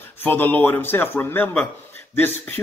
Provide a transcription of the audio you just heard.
for the Lord himself. Remember, this